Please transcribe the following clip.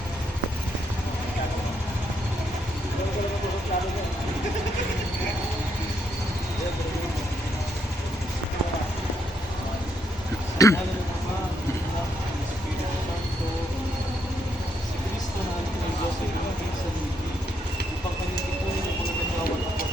Sa ngalan ng Ama, ng Anak, ng Espiritu Santo. Si Kristo na anak ng Diyos ay dumating sa daigdig upang kanyang tipunin ang mga nagwawatak.